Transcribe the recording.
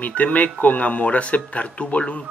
Permíteme con amor aceptar tu voluntad.